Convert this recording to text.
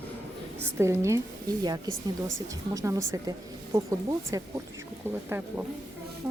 Стильні і якісні досить. Можна носити по футболці, як курточку, коли тепло.